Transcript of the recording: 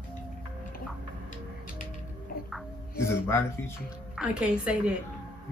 Is it a body feature? I can't say that.